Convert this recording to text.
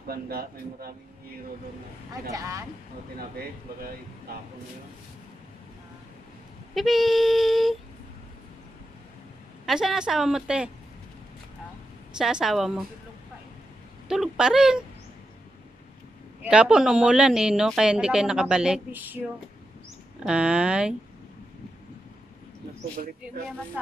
Banda, may maraming hero doon na Ah, dyan? O, tinabi, baga itapon na yun. Bibi! Asan asawa mo, te? Sa asawa mo? Tulog pa eh. Tulog pa rin. Kapon umulan eh, no? Kaya hindi kayo nakabalik. Bisyo. Ay. Napabalik. Hindi.